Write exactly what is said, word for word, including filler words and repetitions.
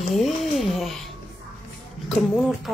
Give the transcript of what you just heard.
إيه الكمون.